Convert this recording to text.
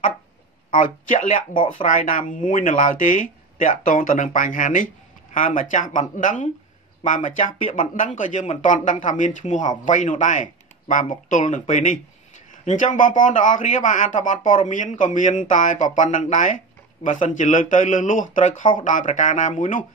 អិតឲ្យជាក់លាក់បកស្រាយណាមួយនៅឡើយទេ តាក់ទងទៅនឹងបញ្ហានេះ។ ហើយម្ចាស់បណ្ដឹង បាទ ម្ចាស់ពាក្យបណ្ដឹងក៏យើងមិនទាន់ដឹងថាមានឈ្មោះអ្វីនោះដែរ បាទ មកទល់នឹងពេលនេះ។ អញ្ចឹងបងប្អូនទាំងអស់គ្នា បាទ អត្ថបទព័ត៌មានក៏មានតែប៉ុណ្្នឹងដែរ។ បើសិនជាលើកទៅលើសលួសត្រូវខុសដោយប្រការណាមួយនោះ។